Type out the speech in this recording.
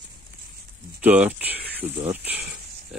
4, şu 4.